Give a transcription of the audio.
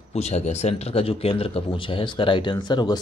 पूछा गया, सेंटर का जो केंद्र का पूछा है, इसका राइट आंसर होगा।